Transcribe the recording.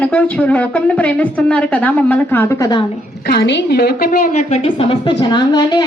అనుకోవచ్చు, లోకంని ప్రేమిస్తున్నారు కదా, మమ్మల్ని కాదు కదా అని. కానీ లోకంలో ఉన్నటువంటి సమస్త జనాంగాన్ని.